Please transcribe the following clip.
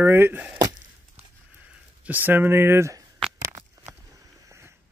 Disseminated.